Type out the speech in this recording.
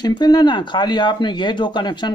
Simple है ना, खाली आपने ये दो कनेक्शन।